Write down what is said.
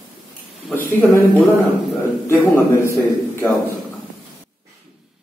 बस ठीक है, मैंने बोला ना, देखूंगा मेरे से क्या हो सकता।